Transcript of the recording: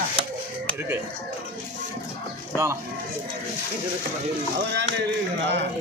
இருக்கு. இதாண்ணா.